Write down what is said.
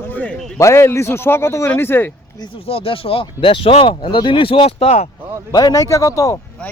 ভাই লিচু শ কত করে নিছে? লিচু 150। 150? এত দিন লিচু অস্তা। ভাই নাইকা কত?